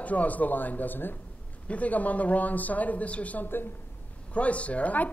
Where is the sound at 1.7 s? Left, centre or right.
Left.